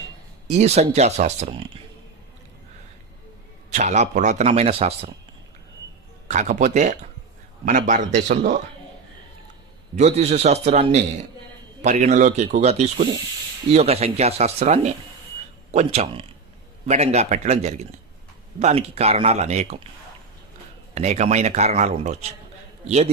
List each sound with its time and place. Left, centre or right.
0.4 s speech: right
3.7 s speech: right
6.2 s speech: right
9.9 s speech: right
20.9 s speech: right